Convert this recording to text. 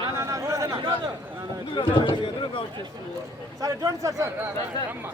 Sir, చూడండి sir. Sir.